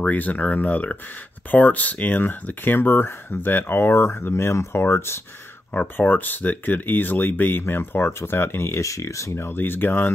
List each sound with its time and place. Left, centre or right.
0.0 s speech: left
5.7 s speech: left